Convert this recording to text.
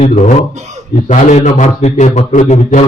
ಇದ್ರು ಈ ಶಾಲೆಯನ್ನ ಮಾಡಿಸ್ಲಿಕ್ಕೆ ಮಕ್ಕಳಿಗೆ ವಿದ್ಯಾ.